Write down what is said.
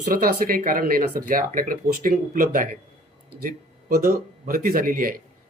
दुसरं तर असं काही कारण नाही ना सर, ज्या आपल्याकडे पोस्टिंग उपलब्ध आहेत, जे पदं भरती झालेली आहे.